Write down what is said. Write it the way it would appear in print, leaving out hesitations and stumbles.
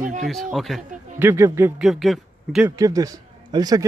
Please. Okay. Give, give, give, give, give, give, give this. Alisa, give.